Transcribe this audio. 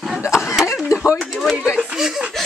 I have no idea what you guys.